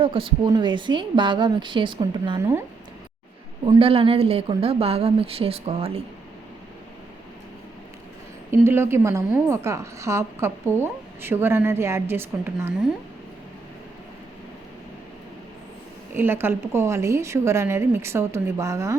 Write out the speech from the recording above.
ఒక స్పూన్ వేసి బాగా మిక్స్ చేసుకుంటున్నాను. ఉండలు అనేది లేకుండా బాగా మిక్స్ చేసుకోవాలి. ఇందులోకి మనము ఒక half cup sugar అనేది యాడ్ చేసుకుంటున్నాను. ఇలా కలుపుకోవాలి. షుగర్ అనేది మిక్స్ అవుతుంది బాగా.